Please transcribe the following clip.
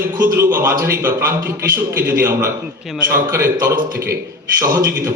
ক্ষুদ্র বা মাঝারি বা প্রান্তিক কৃষককে যদি আমরা সরকারের তরফ থেকে সহযোগিতা।